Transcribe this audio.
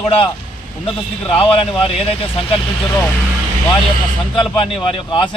కూడా ఉన్నత స్థితికి రావాలని వారు ఏదైతే సంకల్పించారో వారి యొక్క సంకల్పాన్ని, వారి యొక్క ఆశ.